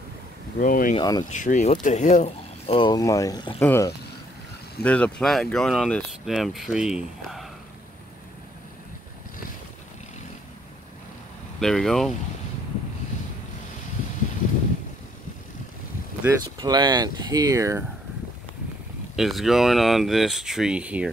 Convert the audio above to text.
Growing on a tree. What the hell? Oh my. There's a plant growing on this damn tree. There we go. This plant here is growing on this tree here.